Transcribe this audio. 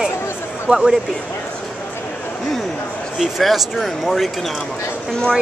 What would it be? Be faster and more economical. And more